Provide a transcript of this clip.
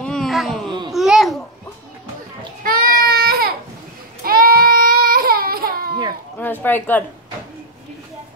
Here. That's very good.